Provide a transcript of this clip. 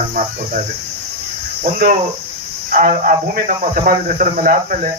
ನಾನು ಮಾತ್ಕೊಳ್ತಾ ಇದ್ದೇನೆ. ಒಂದು ಆ ಭೂಮಿ ನಮ್ಮ ಸಮಾಜದ ಹೆಸರ ಮೇಲೆ ಆದ್ಮೇಲೆ.